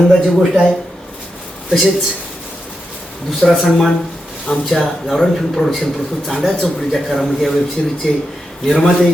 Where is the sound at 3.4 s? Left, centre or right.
Left.